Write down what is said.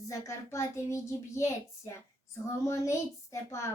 За Карпати відіб'ється, згомонить степами.